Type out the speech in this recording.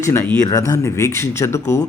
ఈ రథాన్ని వీక్షించేందుకు.